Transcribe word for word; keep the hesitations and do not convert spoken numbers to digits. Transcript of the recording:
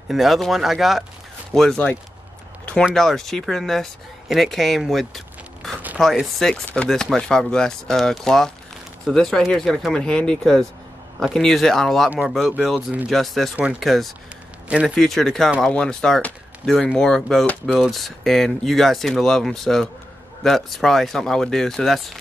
And the other one I got was like twenty dollars cheaper than this, and it came with probably a sixth of this much fiberglass uh, cloth. So this right here is gonna come in handy because I can use it on a lot more boat builds than just this one, because in the future to come I want to start doing more boat builds, and you guys seem to love them, so that's probably something I would do. So that's